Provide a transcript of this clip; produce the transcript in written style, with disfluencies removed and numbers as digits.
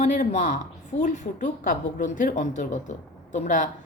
মা ফুল ফুটুক কাব্যগ্রন্থের অন্তর্গত। তোমরা